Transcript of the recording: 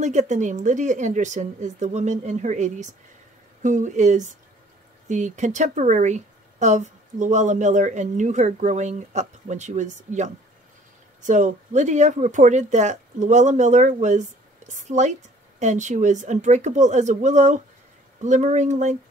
Get the name. Lydia Anderson is the woman in her 80s who is the contemporary of Luella Miller and knew her growing up when she was young. So Lydia reported that Luella Miller was slight and she was unbreakable as a willow, glimmering like